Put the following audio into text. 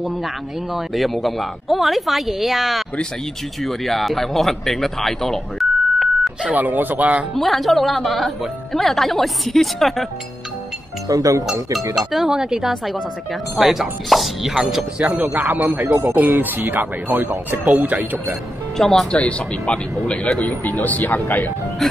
咁硬嘅應該。你又冇咁硬。我話呢塊嘢啊，嗰啲洗衣珠珠嗰啲啊，係我可能掟得太多落去。西華路我熟啊，唔會行錯路啦係嘛？唔會。你乜又帶咗我去市場？叮叮糖記唔記得？香港嘅記得，細個實食嘅。第一集屎坑粥，屎坑粥啱啱喺嗰個公廁隔離開檔，食煲仔粥嘅，仲有冇啊？即係10年8年冇嚟咧，佢已經變咗屎坑雞啊！